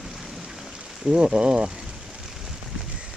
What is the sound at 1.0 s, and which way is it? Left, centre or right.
Speech, centre.